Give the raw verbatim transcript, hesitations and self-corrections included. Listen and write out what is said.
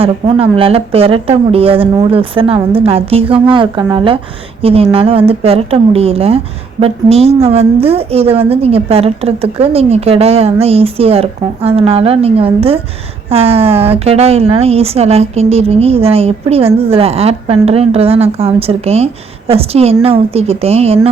இருக்கும். நம்மளால் பெரட்ட முடியாது நூடுல்ஸை. நான் வந்து அதிகமாக இருக்கனால இது என்னால் வந்து பெரட்ட முடியல. பட் நீங்கள் வந்து இதை வந்து நீங்கள் பெரட்டுறதுக்கு நீங்கள் கெடாயாக இருந்தால் ஈஸியாக இருக்கும். அதனால் நீங்கள் வந்து கெடாய் இல்லைனாலும் ஈஸியாக அழகாக கிண்டிடுவீங்க. இதை நான் எப்படி வந்து இதில் ஆட் பண்ணுறேன்றதை நான் காமிச்சிருக்கேன். ஃபஸ்ட்டு எண்ணெய் ஊற்றிக்கிட்டேன். எண்ணெய்.